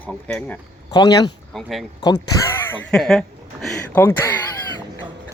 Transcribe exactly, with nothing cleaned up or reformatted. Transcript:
ของแพงอ่ะ ของหยัง ของแพง ของ ของแท้ ของ